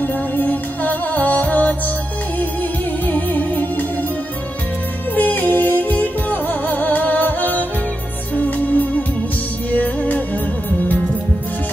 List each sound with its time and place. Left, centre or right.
0.0 s music: left
3.1 s music: left
5.1 s music: left